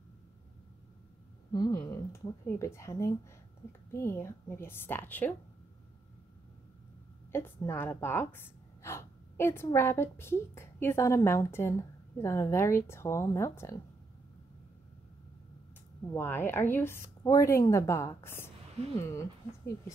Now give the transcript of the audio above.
What could he be pretending? That could be maybe a statue? It's not a box. It's Rabbit Peak. He's on a mountain. He's on a very tall mountain. Why are you squirting the box? Let's see if you